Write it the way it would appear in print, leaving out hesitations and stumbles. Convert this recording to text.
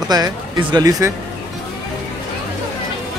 है इस गली से।